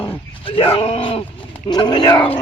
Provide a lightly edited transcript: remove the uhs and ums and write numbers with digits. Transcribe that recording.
અલ્યા. અલ્યા.